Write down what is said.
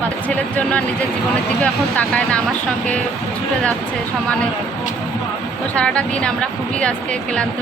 ছেলের জন্য আর নিজের জীবনের দিকে এখন তাকায় না, আমার সঙ্গে ছুটে যাচ্ছে সমানে। তো সারাটা দিন আমরা খুবই আজকে ক্লান্ত।